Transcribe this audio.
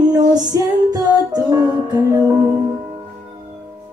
No siento tu calor.